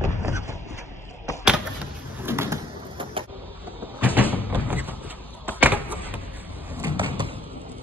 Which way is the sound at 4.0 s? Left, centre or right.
Centre.